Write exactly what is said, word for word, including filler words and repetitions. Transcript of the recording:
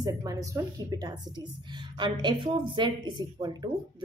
Z minus one, keep it as it is, and f of z is equal to